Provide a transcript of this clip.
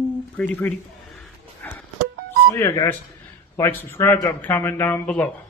Pretty, pretty. So yeah, guys, like, subscribe, drop a comment down below.